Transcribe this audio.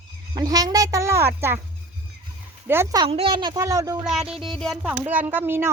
มันแทงได้ตลอดจ้ะ เดือน 2 เดือนนะถ้าเราดูแลดีๆ เดือน 2 เดือนก็มีหน่อ